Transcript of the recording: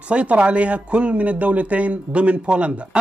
سيطر عليها كل من الدولتين ضمن بولندا.